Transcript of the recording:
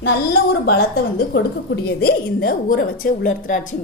நல்ல ஒரு பலத்தை வந்து கொடுக்கக்கூடியது இந்த ஊற வச்ச உலர் திராட்சை.